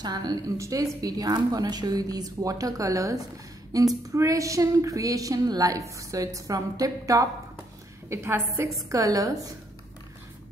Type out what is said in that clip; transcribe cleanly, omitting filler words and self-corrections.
Channel. In today's video, I'm gonna show you these watercolors, Inspiration Creation Life. So it's from Tip Top. It has 6 colors.